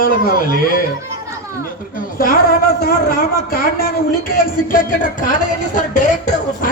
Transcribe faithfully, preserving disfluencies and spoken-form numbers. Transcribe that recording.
ಕಾಲಲ್ಲಿ. ಸಾರ್ ಅಲ್ಲ ಸರ್, ರಾಮ ಕಾಡ್ನ್ಯಾಗ ಹುಲಿ ಕೈಯಾಗ ಸಿಕ್ಕಾಕೊಂಡ್ರೆ ಕಾಲ ಎಲ್ಲಿ ಸರ್? ಡೈರೆಕ್ಟ್.